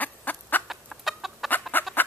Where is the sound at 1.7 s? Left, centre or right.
Left.